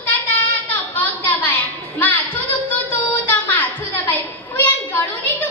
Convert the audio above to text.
હતા તો પગ દબાયા, માથું દુખતું હતું તો માથું દબાયું. હું યાર ગળું નહીં.